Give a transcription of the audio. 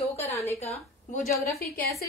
कराने का, वो ज्योग्राफी कैसे।